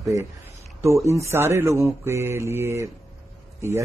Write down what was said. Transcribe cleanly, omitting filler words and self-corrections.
पे, तो इन सारे लोगों के लिए।